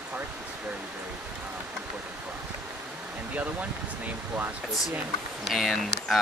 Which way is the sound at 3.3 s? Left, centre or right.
Centre.